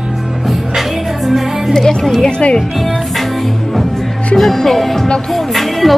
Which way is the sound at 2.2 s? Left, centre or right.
Left.